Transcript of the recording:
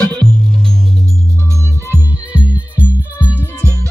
DJ.